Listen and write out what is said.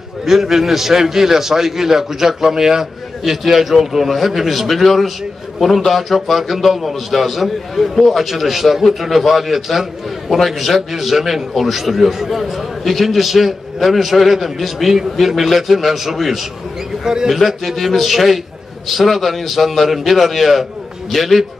Birbirini sevgiyle, saygıyla kucaklamaya ihtiyacı olduğunu hepimiz biliyoruz. Bunun daha çok farkında olmamız lazım. Bu açılışlar, bu türlü faaliyetler buna güzel bir zemin oluşturuyor. İkincisi, demin söyledim, biz bir milletin mensubuyuz. Millet dediğimiz şey sıradan insanların bir araya gelip